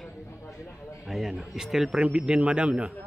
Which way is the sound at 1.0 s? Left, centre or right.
Centre.